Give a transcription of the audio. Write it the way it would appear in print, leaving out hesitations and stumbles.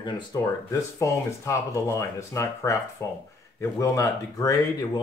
You're going to store it. This foam is top of the line. It's not craft foam. It will not degrade. It will